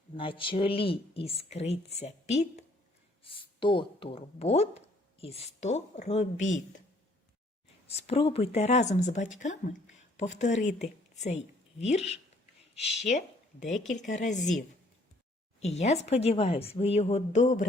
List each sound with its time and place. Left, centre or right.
0.2 s speech: left
7.9 s speech: left
15.6 s speech: left